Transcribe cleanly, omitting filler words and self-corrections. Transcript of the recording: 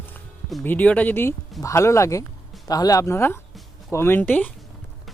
ভিডিওটা যদি ভালো লাগে তাহলে আপনারা কমেন্টে।